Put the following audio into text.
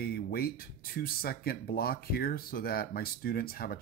A wait 2-second block here so that my students have a